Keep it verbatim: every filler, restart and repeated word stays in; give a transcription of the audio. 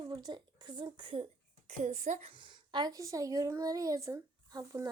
Burada kızın kı kızı. Arkadaşlar, yorumlara yazın. Ha, bunlar.